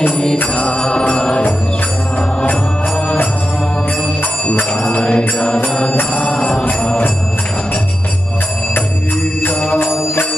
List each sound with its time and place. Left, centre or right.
0.6 s music: left
4.5 s mantra: left
6.1 s music: left
9.8 s music: left